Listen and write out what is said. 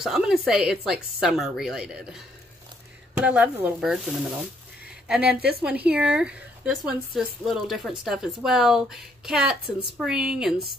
So I'm going to say it's like summer related. But I love the little birds in the middle. And then this one here, this one's just little different stuff as well. Cats and spring and